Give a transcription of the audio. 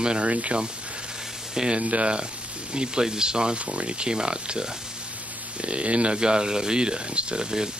Our Income, and he played this song for me, and he came out In-A-Gadda-Da-Vida instead of